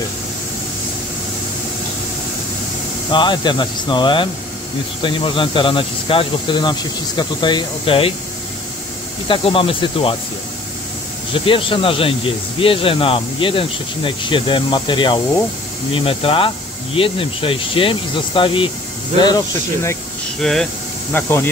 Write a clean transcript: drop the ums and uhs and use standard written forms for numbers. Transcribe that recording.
A, Enter nacisnąłem, więc tutaj nie można Entera naciskać, bo wtedy nam się wciska tutaj OK. I taką mamy sytuację, że pierwsze narzędzie zbierze nam 1,7 materiału milimetra jednym przejściem i zostawi 0,3 na koniec.